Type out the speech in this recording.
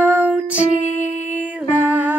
Tila.